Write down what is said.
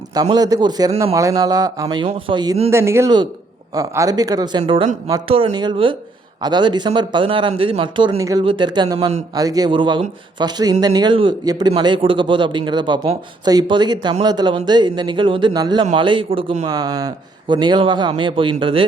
தமிழகத்துக்கு ஒரு சிறந்த மழை நாளாக அமையும். ஸோ இந்த நிகழ்வு அரபிக்கடல் சென்றவுடன் மற்றொரு நிகழ்வு, அதாவது டிசம்பர் 16ஆம் தேதி மற்றொரு நிகழ்வு தெற்கு அந்தமான் அருகே உருவாகும். ஃபஸ்ட்டு இந்த நிகழ்வு எப்படி மழையை கொடுக்க போகுது அப்படிங்கிறத பார்ப்போம். ஸோ இப்போதைக்கு தமிழகத்தில் வந்து இந்த நிகழ்வு வந்து நல்ல மழை கொடுக்கும் ஒரு நிகழ்வாக அமையப் போகின்றது.